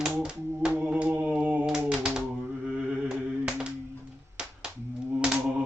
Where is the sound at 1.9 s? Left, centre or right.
Centre.